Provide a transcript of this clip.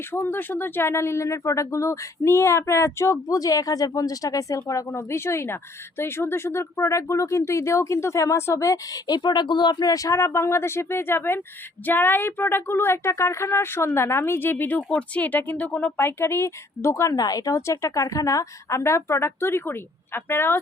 সুন্দর সুন্দর চায়না লিলেনের প্রোডাক্টগুলো নিয়ে আপনারা চোখ বুজে 1050 টাকায় সেল করা কোনো বিষয়ই না। তো এই সুন্দর সুন্দর প্রোডাক্টগুলো কিন্তু ঈদেও কিন্তু ফেমাস হবে। এই প্রোডাক্টগুলো আপনারা সারা বাংলাদেশে পেয়ে যাবেন। যারা এই প্রোডাক্টগুলো একটা কারখানার সন্ধান, আমি যে ভিডিও করছি এটা কিন্তু কোনো পাইকারি দোকান না, এটা হচ্ছে একটা কারখানা, আমরা প্রোডাক্ট তৈরি করি। আপনারাও।